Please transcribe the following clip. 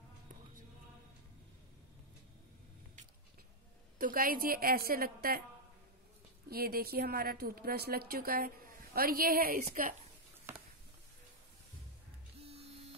तो गाइज ये ऐसे लगता है। ये देखिए हमारा टूथब्रश लग चुका है और ये है इसका।